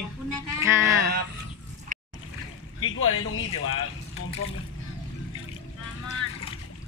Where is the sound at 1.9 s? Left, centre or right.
Right.